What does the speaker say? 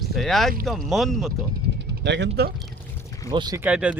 একদম মন মতো। দেখেন তো বসি কাইটা।